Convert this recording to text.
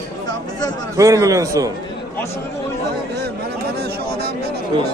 4 million so'm. Mana shu odamdan.